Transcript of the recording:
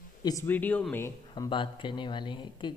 इस वीडियो में हम बात करने वाले हैं कि